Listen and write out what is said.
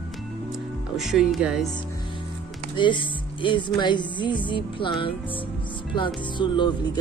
I'll show you guys. This is my ZZ plant. This plant is so lovely,